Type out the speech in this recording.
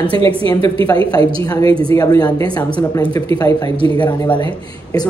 Samsung Galaxy M55 5G। हाँ guys, जैसे कि आप लोग जानते हैं सैमसंग अपना M55 5G लेकर आने वाला है। इसमें।